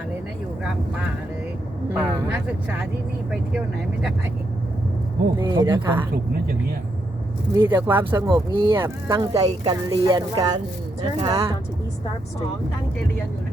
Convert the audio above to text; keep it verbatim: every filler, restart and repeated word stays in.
เลยนะอยู่กลางป่าเลย ป่า นักศึกษาที่นี่ไปเที่ยวไหนไม่ได้ โอ้ นี่ เขามี นะคะ ความสุขนะอย่างเงี้ย มีแต่ความสงบเงียบตั้งใจกันเรียนกันนะ คะ Turn left onto East Tharp Street. ตั้งใจเรียนอยู่นะ